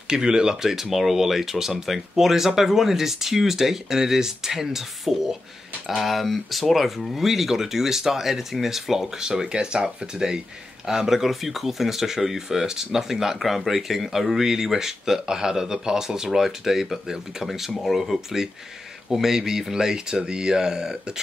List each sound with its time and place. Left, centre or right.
0.1 s speech: centre
0.7 s speech: centre
9.2 s speech: centre